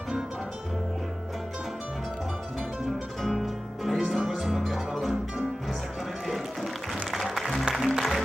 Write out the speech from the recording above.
Ahí está puesto para que aplaudan. Exactamente.